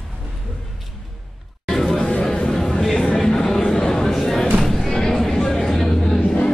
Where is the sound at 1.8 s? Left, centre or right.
Centre.